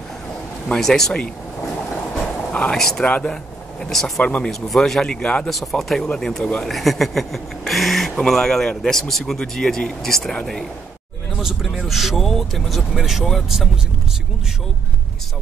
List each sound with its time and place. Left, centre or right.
0.7 s speech: centre
2.7 s speech: centre
4.2 s speech: centre
4.5 s speech: centre
5.5 s speech: centre
6.7 s speech: centre
11.8 s speech: centre